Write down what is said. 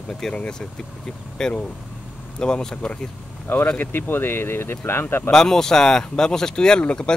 Metieron ese tipo de equipo, pero lo vamos a corregir. Ahora, ¿qué tipo de planta? Vamos a estudiarlo. Lo que pasa